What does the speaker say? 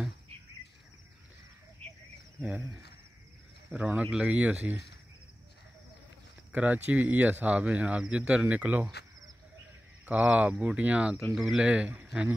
रौनक लगी होसी। कराची भी इ'यै स्हाब है जनाब, जिद्धर निकलो घाऽ बूटियां तंदूले हैं।